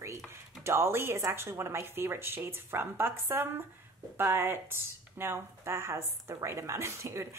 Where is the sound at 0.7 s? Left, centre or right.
Right.